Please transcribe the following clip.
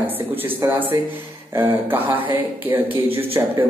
से कुछ इस तरह से कहा है KGF chapter.